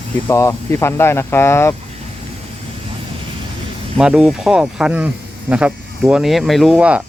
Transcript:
ติดต่อพี่พันธุ์ได้นะครับ มาดูพ่อพันธุ์นะครับ ตัวนี้ไม่รู้ว่า